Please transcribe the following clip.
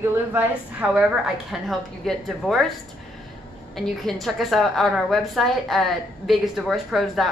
Advice. However, I can help you get divorced. And you can check us out on our website at vegasdivorcepros.